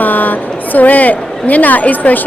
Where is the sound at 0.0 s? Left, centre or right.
Left.